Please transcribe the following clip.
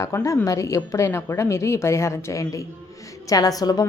కాకుండా మరి ఎప్పుడైనా కూడా మీరు ఈ పరిహారం చేయండి. చాలా సులభం.